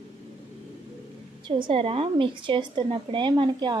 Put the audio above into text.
చూసారా, మిక్స్ చేస్తున్నప్పుడే మనకి.